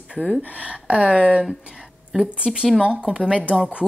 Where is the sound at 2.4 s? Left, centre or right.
Right.